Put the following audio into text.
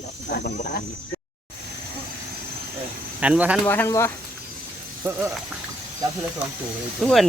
ทันบ่ ทันบ่ ทันบ่ เออ จับทีละสองตัวเลย ส่วน